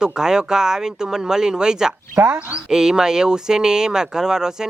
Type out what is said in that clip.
તું ગાયો ઘા આવીને તું મને મળીને વઈ જા. કા? એ એમાં એવું છે ને, મારા ઘરવાળો છે.